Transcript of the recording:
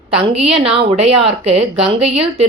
தங்கிய நா உடையார்க்கு கங்கையில்.